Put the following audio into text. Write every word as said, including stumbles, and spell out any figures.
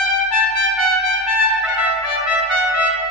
(no speech)